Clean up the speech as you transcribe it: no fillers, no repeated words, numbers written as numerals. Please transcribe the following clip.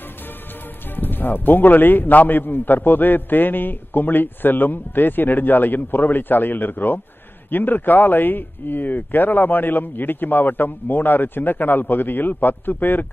பூங்குழலி, நாம் தற்போது தேனி குமுளி செல்லும் தேசிய நெடுஞ்சாலையின் புறவழிச்சாலையில் நிற்கிறோம். இன்று காலை கேரளா மாநிலம் இடுக்கி மாவட்டம் மூணாறு சின்னக்கனால் பகுதியில் 10 பேருக்கு